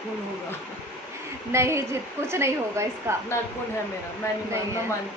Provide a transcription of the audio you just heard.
खून होगा। नहीं जी, कुछ नहीं होगा इसका। ना खून है मेरा, मैं नहीं मानती।